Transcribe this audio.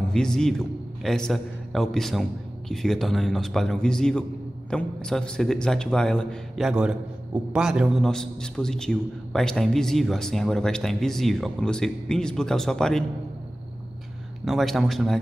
Visível. Essa é a opção que fica tornando o nosso padrão visível. Então é só você desativar ela e agora o padrão do nosso dispositivo vai estar invisível. A senha agora vai estar invisível. Quando você vir desbloquear o seu aparelho, não vai estar mostrando.